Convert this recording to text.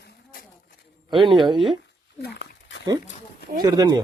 അത് എണ്ണിയോ? ഈ ചെറുതെണ്ണിയോ?